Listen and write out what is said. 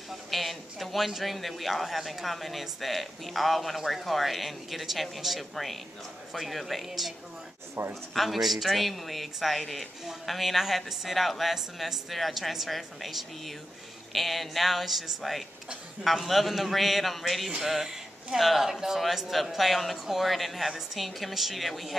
And the one dream that we all have in common is that we all want to work hard and get a championship ring for U of H. I'm extremely excited. I mean, I had to sit out last semester. I transferred from HBU, and now it's just like I'm loving the red. I'm ready for us to play on the court and have this team chemistry that we